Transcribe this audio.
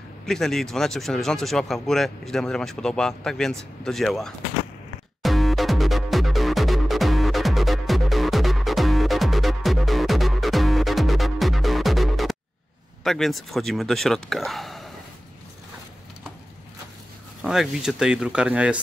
Kliknęli dzwoneczek, na bieżąco się łapka w górę, jeśli ten materiał wam się podoba. Tak więc do dzieła. Tak więc wchodzimy do środka. No jak widzicie, tutaj drukarnia jest.